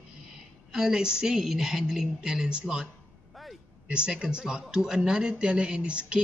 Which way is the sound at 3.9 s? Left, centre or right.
Centre.